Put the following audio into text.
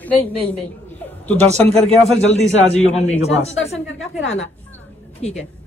नहीं नहीं नहीं, तू दर्शन करके आ, फिर जल्दी से आ जाइयो मम्मी के पास। दर्शन करके फिर आना, ठीक है।